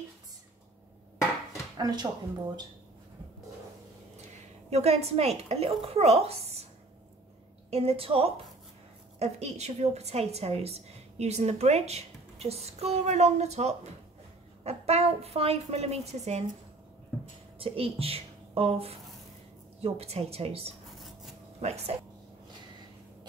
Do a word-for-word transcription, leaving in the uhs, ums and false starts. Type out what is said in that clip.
And a chopping board. You're going to make a little cross in the top of each of your potatoes using the bridge. Just score along the top about five millimeters in to each of your potatoes, like so.